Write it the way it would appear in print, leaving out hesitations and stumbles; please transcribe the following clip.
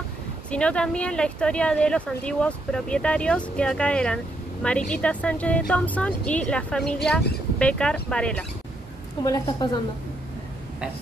Sino también la historia de los antiguos propietarios, que acá eran Mariquita Sánchez de Thompson y la familia Beccar Varela. ¿Cómo la estás pasando?